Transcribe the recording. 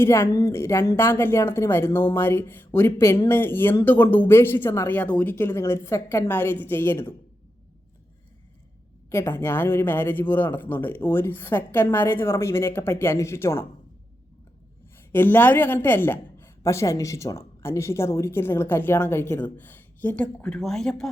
രണ്ടാം കല്യാണത്തിന് വരുന്നവന്മാർ ഒരു പെണ്ണ് എന്തുകൊണ്ട് ഉപേക്ഷിച്ചെന്നറിയാതെ ഒരിക്കലും നിങ്ങൾ സെക്കൻഡ് മാരേജ് ചെയ്യരുത് കേട്ടാ. ഞാനൊരു മാരേജ് ബ്യൂറോ നടത്തുന്നുണ്ട്. ഒരു സെക്കൻഡ് മാരേജ് എന്ന് പറയുമ്പോൾ ഇവനെയൊക്കെ പറ്റി അന്വേഷിച്ചോണം. എല്ലാവരും അങ്ങനത്തെ അല്ല, പക്ഷേ അന്വേഷിച്ചോണം. അന്വേഷിക്കാതെ ഒരിക്കലും നിങ്ങൾ കല്യാണം കഴിക്കരുത്. എന്റെ ഗുരുവായൂരപ്പ.